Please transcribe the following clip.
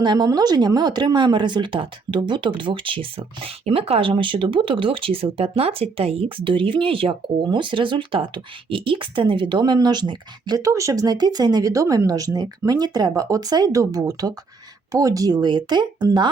Виконаємо множення, ми отримаємо результат – добуток двох чисел. І ми кажемо, що добуток двох чисел 15 та х дорівнює якомусь результату. І х – це невідомий множник. Для того, щоб знайти цей невідомий множник, мені треба оцей добуток поділити на